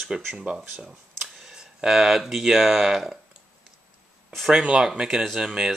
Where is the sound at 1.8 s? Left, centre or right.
Centre.